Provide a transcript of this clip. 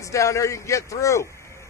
Down there, you can get through.